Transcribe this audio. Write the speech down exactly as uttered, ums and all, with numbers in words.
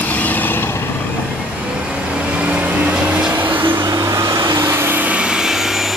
(no speech)